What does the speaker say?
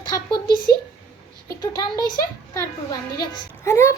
থাপ্পড় দিছি, একটু ঠান্ডা হয়েছে, তারপর বান্ধি রাখছি। আরে।